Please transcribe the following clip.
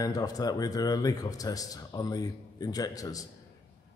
And after that we'll do a leak off test on the injectors.